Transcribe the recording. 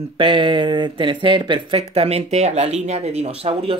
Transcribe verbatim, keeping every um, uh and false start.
pertenecer perfectamente a la línea de dinosaurios.